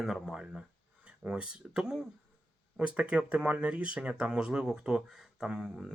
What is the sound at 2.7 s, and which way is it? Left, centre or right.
Speech, right.